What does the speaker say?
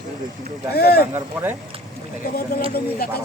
কিন্তু গাছটা ভাঙার পরে।